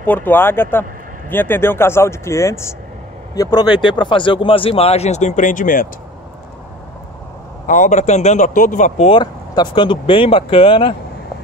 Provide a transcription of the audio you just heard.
Porto Ágata, vim atender um casal de clientes e aproveitei para fazer algumas imagens do empreendimento. A obra está andando a todo vapor, está ficando bem bacana.